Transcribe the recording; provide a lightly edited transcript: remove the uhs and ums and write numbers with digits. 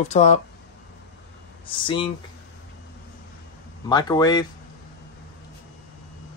Top, sink, microwave.